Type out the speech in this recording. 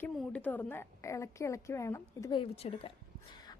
മൂടി തുറന്ന് ഇളക്കി ഇളക്കി വേണം ഇത് വേവിച്ചെടുക്കാൻ.